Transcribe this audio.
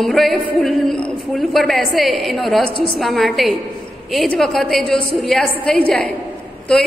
ભમરો એ ફૂલ પર બેસે એનો રસ ચૂસવા માટે, એ જ વખતે જો સૂર્યાસ્ત થઈ જાય તો.